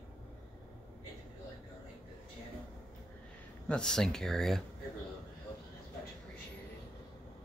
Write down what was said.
If you feel like donating to the channel, That's sink area. Every little bit helps and it's much appreciated.